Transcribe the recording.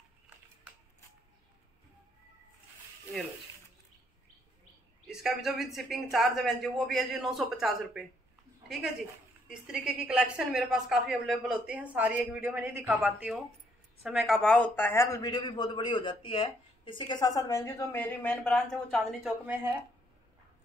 ये लो जी, इसका भी जो with shipping charge है बहन जी वो भी है जी 950 रुपये। ठीक है जी। इस तरीके की कलेक्शन मेरे पास काफ़ी अवेलेबल होती है, सारी एक वीडियो में नहीं दिखा पाती हूँ, समय का अभाव होता है, वीडियो भी बहुत बड़ी हो जाती है। इसी के साथ साथ बहन जी जो मेरी मेन ब्रांच है वो चांदनी चौक में है।